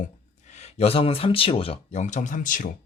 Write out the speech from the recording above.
여성은 375죠. 0.375.